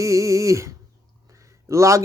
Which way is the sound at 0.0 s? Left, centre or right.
Right.